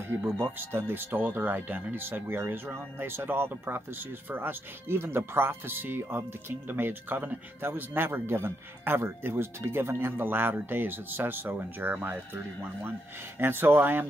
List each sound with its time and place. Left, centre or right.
0.2 s speech: right
13.4 s speech: right